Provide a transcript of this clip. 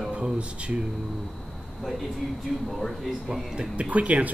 Opposed to, But if you do lowercase b, well, the quick answer.